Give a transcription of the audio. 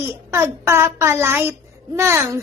Pagpapalight ng